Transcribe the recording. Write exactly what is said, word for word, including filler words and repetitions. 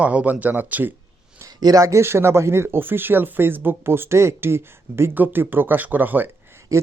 আহ্বান জানাচ্ছি। এর আগে সেনাবাহিনীর অফিসিয়াল ফেসবুক পোস্টে একটি বিজ্ঞপ্তি প্রকাশ করা হয়।